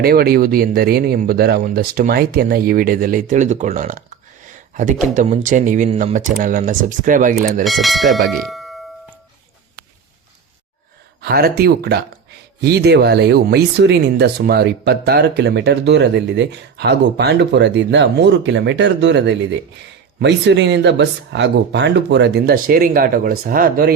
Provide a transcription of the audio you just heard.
ಕಡೆ ಒಡೆಯುವುದು ಎಂದರೇನು ಎಂಬುದರ ಒಂದಷ್ಟು ಮಾಹಿತಿಯನ್ನು ಈ ವಿಡಿಯೋದಲ್ಲಿ ತಿಳಿದುಕೊಳ್ಳೋಣ. ಅದಕ್ಕಿಂತ ಮುಂಚೆ ನೀವಿನ್ನು ನಮ್ಮ ಚಾನಲನ್ನು ಸಬ್ಸ್ಕ್ರೈಬ್ ಆಗಿಲ್ಲ ಅಂದರೆ ಸಬ್ಸ್ಕ್ರೈಬ್ ಆಗಿ. ಆರತಿ ಉಕ್ಕಡ ಈ ದೇವಾಲಯವು ಮೈಸೂರಿನಿಂದ ಸುಮಾರು 26 ಕಿಲೋಮೀಟರ್ ದೂರದಲ್ಲಿದೆ ಹಾಗೂ ಪಾಂಡವಪುರದಿಂದ 3 ಕಿಲೋಮೀಟರ್ ದೂರದಲ್ಲಿದೆ. ಮೈಸೂರಿನಿಂದ ಬಸ್ ಹಾಗೂ ಪಾಂಡವಪುರದಿಂದ ಶೇರಿಂಗ್ ಆಟೋಗಳು ಸಹ.